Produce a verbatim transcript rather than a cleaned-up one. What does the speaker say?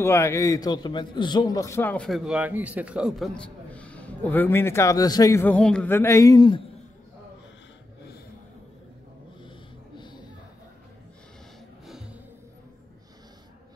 Februari tot en met zondag twaalf februari is dit geopend. Op Wilhelminakade zevenhonderdéén.